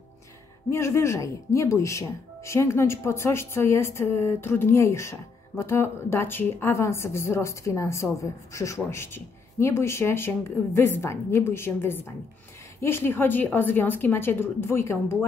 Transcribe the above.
Mierz wyżej, nie bój się sięgnąć po coś, co jest trudniejsze, bo to da Ci awans, wzrost finansowy w przyszłości. Nie bój się wyzwań, nie bój się wyzwań. Jeśli chodzi o związki, macie dwójkę buław.